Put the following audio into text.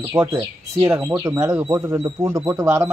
போட்டு சீரகம் போட்டு மிளகு போட்டு 2 பூண்டு போட்டு வர.